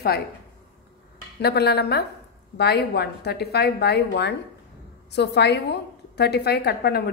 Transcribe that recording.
5. என்ன பண்ணலாம் நம்ம? By 1, 35 by 1. So 5 35 cut பண்ண முடியும்.